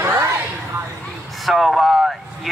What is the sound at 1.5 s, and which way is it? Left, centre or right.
Speech, centre.